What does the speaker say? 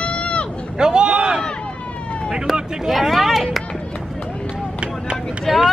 Go on! Take a look, take a look. All right. Good job.